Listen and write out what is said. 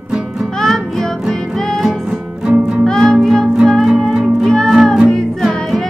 I'm your Venus, I'm your fire, your desire.